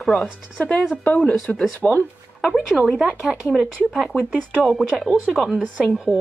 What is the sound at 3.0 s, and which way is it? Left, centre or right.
Speech, centre.